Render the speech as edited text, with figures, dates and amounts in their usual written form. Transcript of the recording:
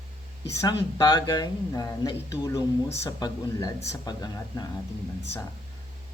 Isang bagay na naitulong mo sa pag-unlad, sa pag-angat ng ating bansa.